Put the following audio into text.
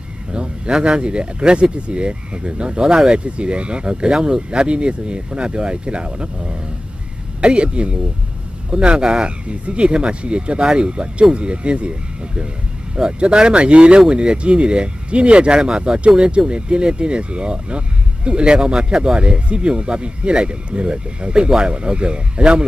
နော်လန်းဆန်းစေတယ် aggressive ဖြစ်စေတယ် ဟုတ်ကဲ့ နော်ဒေါသတွေဖြစ်စေတယ်နော် ဟုတ်ကဲ့ ဒါကြောင့်မလို့လပြည့်နေ့ဆိုရင်ခုနပြောတာတွေဖြစ်လာတာပေါ့နော် အဲ့ဒီအပြင်ကိုခုနကဒီစီးကြိတ်ထဲမှာရှိတဲ့ကြွက်သားတွေကိုသူကကျုံစေတယ်တင်းစေတယ် ဟုတ်ကဲ့ပါ အဲ့တော့ကြွက်သားထဲမှာရေလဲဝင်နေတယ်ကြီးနေတယ်ကြီးနေတဲ့ကြားထဲမှာသူကကျုံလဲကျုံတယ်တင်းလဲတင်းတယ်ဆိုတော့နော်သူ့အလဲကောင်မှာဖြတ်သွားတယ်စီးပြုံကိုသွားပြီးညှစ်လိုက်တယ်ပေါ့ ညစ်လိုက်တယ် ပိတ်သွားတယ်ပေါ့နော် ဟုတ်ကဲ့ပါ ဒါကြောင့်မ